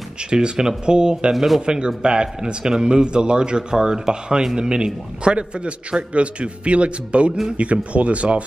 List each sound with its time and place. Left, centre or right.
0.3 s a man's voice: centre
1.3 s speech: centre
2.0 s a man's voice: right